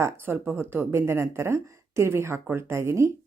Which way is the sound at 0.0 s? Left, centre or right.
Right.